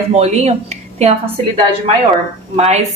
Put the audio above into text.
Molinho, tem uma facilidade maior, mas